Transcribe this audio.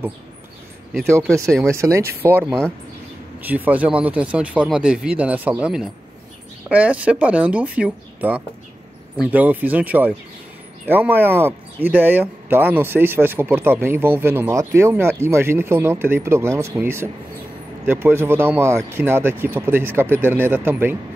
Então eu pensei, uma excelente forma de fazer a manutenção de forma devida nessa lâmina é separando o fio, tá? Então eu fiz um choil. É uma ideia, tá? Não sei se vai se comportar bem, vamos ver no mato. Eu imagino que eu não terei problemas com isso. Depois eu vou dar uma quinada aqui para poder riscar a pederneira também.